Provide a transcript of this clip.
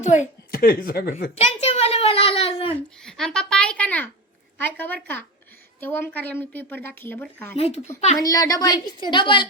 काही सांगत. त्यांचे बोले बोला आला असून. आणि पप्पा, ऐका ना, ऐका बर का, ते ओमकारला मी पेपर दाखिला बर का. नाही तू पप्पा. म्हणलं डबल डबल.